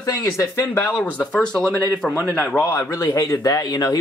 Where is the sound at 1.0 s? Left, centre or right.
Centre.